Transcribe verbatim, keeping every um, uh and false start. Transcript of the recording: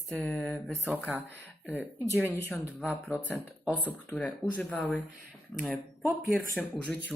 wysoka i dziewięćdziesiąt dwa procent osób, które używały, po pierwszym użyciu.